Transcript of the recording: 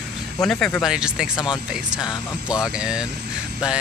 I wonder if everybody just thinks I'm on FaceTime. I'm vlogging. But